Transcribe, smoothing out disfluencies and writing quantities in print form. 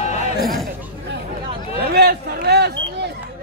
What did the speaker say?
Service, service.